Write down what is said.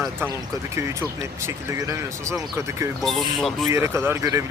Tamam, Kadıköy'ü çok net bir şekilde göremiyorsunuz ama Kadıköy balonun olduğu yere kadar görebiliyorsunuz.